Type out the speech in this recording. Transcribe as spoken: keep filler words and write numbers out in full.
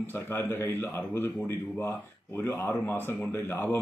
സർക്കാരിന്റെ കയ്യിൽ അറുപത് കോടി രൂപ ഒരു ആറ് മാസം കൊണ്ട് ലാഭം.